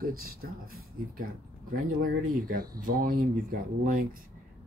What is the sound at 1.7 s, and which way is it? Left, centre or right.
Speech, right.